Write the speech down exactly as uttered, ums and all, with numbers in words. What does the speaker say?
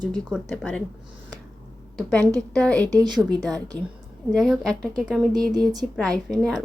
করতে পারেন। তো প্যানকেকটা এটাই সুবিধা আর কি। যাই হোক, একটা কেক আমি দিয়ে দিয়েছি ফ্রাই প্যানে, আর।